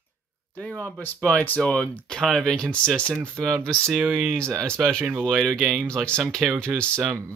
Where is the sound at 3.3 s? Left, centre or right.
Right.